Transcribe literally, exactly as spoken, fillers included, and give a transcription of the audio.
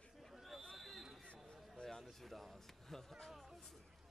Der Jan ist wieder Haas.